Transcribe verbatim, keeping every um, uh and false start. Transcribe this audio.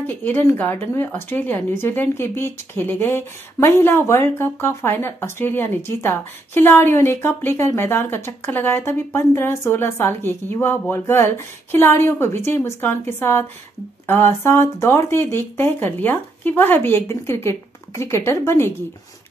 के Eden garden में Australia New Zealand के बीच खेले गए महिला वर्ल्ड कप का फाइनल ऑस्ट्रेलिया ने जीता। खिलाड़ियों ने कप लेकर मैदान का चक्कर लगाया। तभी पंद्रह सोलह साल की एक युवा बॉल गर्ल खिलाड़ियों को विजय मुस्कान के साथ आ, साथ दौड़ते देख तय कर लिया कि वह भी एक दिन क्रिकेट क्रिकेटर बनेगी।